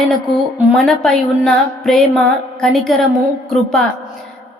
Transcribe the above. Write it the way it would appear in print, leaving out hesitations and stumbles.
ఆయనకు మనపై ఉన్న ప్రేమ, కనికరము, కృప.